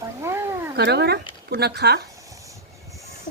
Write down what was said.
करा बरं, पुन्हा खा.